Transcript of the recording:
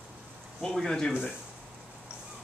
What are we going to do with it?